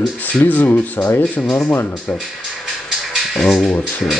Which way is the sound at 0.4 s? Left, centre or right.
Left.